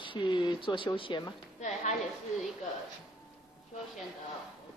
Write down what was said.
去做休闲吗？对，它也是一个休闲的。